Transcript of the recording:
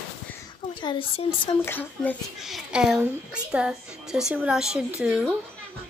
I want y'all to send some comments and stuff to see what I should do.